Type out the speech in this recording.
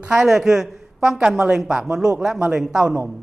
ท้ายเลยคือป้องกันมะเร็งปากมดลูกและมะเร็งเต้านม